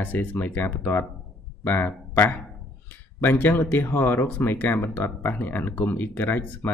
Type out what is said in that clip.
សេសមីការបន្ទាត់បាទប៉ះ។ បាទអញ្ចឹងឧទាហរណ៍រកសមីការបន្ទាត់ប៉ះនៃអនុគម y ស្មើ